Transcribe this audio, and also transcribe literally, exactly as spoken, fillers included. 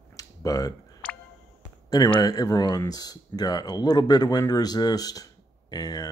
But anyway, everyone's got a little bit of wind resist, and